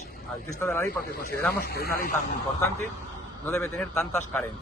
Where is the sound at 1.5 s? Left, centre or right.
Left.